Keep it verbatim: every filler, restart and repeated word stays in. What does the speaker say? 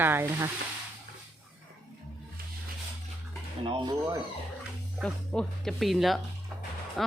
กายนะคะ ให้น้องด้วย โอ้โอ้จะปีนแล้ว